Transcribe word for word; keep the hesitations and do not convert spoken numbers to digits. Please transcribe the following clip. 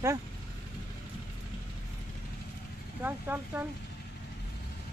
चल चल चल।